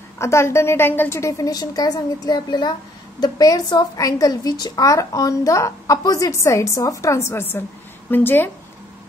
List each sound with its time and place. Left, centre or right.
0.2 s a woman's voice: left
1.4 s a woman's voice: left
3.2 s a woman's voice: left